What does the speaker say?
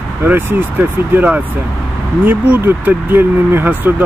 Российская Федерация не будут отдельными государствами.